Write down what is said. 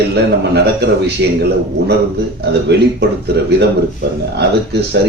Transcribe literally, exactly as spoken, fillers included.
நம்ம நடக்கிற விஷயங்களை உணர்ந்து அதை வெளிப்படுத்துகிற விதம் இருக்கு பாருங்க, அதுக்கு சரி.